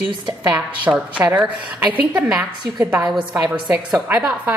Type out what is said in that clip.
Reduced fat sharp cheddar. I think the max you could buy was 5 or 6, so I bought 5.